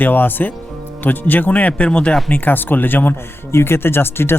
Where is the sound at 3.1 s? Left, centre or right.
Left.